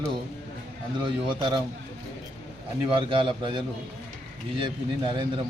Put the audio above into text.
అందులో యువతరం, అన్ని వర్గాల ప్రజలు బీజేపీని, నరేంద్ర.